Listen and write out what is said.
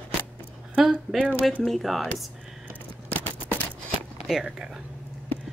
Huh, bear with me, guys. There we go.